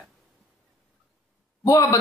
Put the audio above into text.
वो आप।